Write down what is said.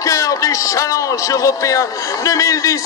Du Challenge européen 2010.